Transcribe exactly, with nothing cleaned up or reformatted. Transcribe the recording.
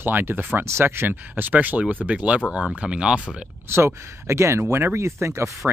Applied to the front section, especially with a big lever arm coming off of it. So again, whenever you think of